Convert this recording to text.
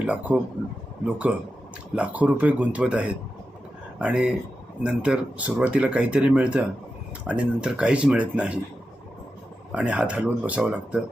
लाखो लोक लाखो रुपये गुंतवत आहेत आणि नंतर सुरुवातीला काहीतरी मिळतं आणि नंतर काहीच मिळत नाही आणि हात हलवत बसावं लागतं.